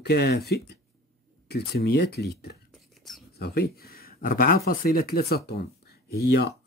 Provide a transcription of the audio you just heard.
يكافئ 300 لتر. صافي. 4.3 طن هي.